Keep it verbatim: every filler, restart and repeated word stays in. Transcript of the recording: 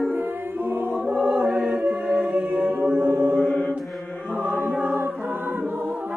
覚えている。あなたの。